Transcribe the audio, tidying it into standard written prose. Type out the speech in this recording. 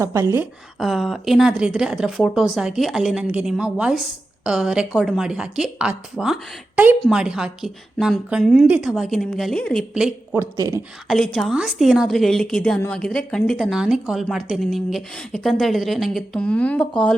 ವಾಟ್ಸಪ್ಪಲ್ಲಿ ಏನಾದರೂ ಇದ್ದರೆ ಅದರ ಫೋಟೋಸ್ ಆಗಿ ಅಲ್ಲಿ ನನಗೆ ನಿಮ್ಮ ವಾಯ್ಸ್ ರೆಕಾರ್ಡ್ ಮಾಡಿ ಹಾಕಿ ಅಥವಾ ಟೈಪ್ ಮಾಡಿ ಹಾಕಿ. ನಾನು ಖಂಡಿತವಾಗಿ ನಿಮಗೆ ಅಲ್ಲಿ ರಿಪ್ಲೈ ಕೊಡ್ತೇನೆ. ಅಲ್ಲಿ ಜಾಸ್ತಿ ಏನಾದರೂ ಹೇಳಲಿಕ್ಕಿದೆ ಅನ್ನುವಾಗಿದ್ದರೆ ಖಂಡಿತ ನಾನೇ ಕಾಲ್ ಮಾಡ್ತೇನೆ ನಿಮಗೆ. ಯಾಕಂತ ಹೇಳಿದರೆ ನನಗೆ ತುಂಬ ಕಾಲ್.